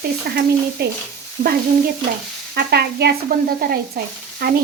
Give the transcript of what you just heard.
ते 6 मिनिटे भाजून घेतला आहे. आता गॅस बंद करायचा आहे आणि.